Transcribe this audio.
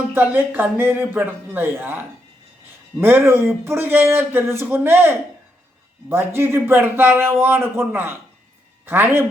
తల్లి కన్నీరు పెడుతుందయ్యా. మీరు ఇప్పటికైనా తెలుసుకుని బడ్జెట్ పెడతారేమో అనుకున్నా, కానీ.